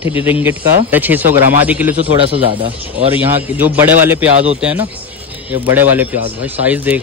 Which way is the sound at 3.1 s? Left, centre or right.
Centre.